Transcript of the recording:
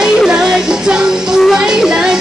เลยจำเอาไว้เลย